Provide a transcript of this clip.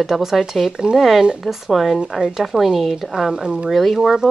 Double-sided tape. And then this one I definitely need. I'm really horrible.